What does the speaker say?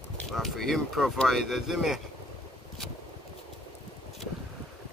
We have to improvise, you see me?